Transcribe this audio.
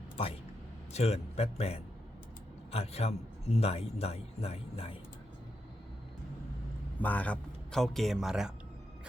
ไปเชิญแบทแมน Arkham Knight Knight Knight Knight มาครับ เข้าเกมมาแล้ว